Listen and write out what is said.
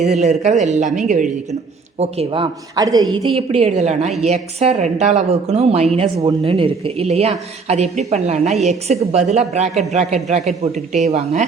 இதில் இருக்கிறது எல்லாமே இங்கே எழுதிக்கணும். ஓகேவா? அடுத்து இதை எப்படி எழுதலாம்னா, எக்ஸை ரெண்டால் வகுக்கணும், -1ன்னு இருக்குது இல்லையா? அது எப்படி பண்ணலான்னா, எக்ஸுக்கு பதிலாக bracket bracket bracket போட்டுக்கிட்டே வாங்க.